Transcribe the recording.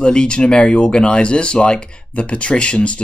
The Legion of Mary organizers, like the Patricians